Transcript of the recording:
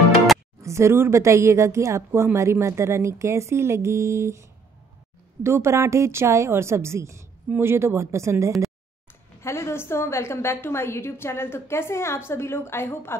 ज़रूर बताइएगा कि आपको हमारी माता रानी कैसी लगी। 2 पराठे, चाय और सब्ज़ी मुझे तो बहुत पसंद है। हेलो दोस्तों, welcome back to my YouTube channel. तो कैसे हैं आप सभी लोग? I hope आप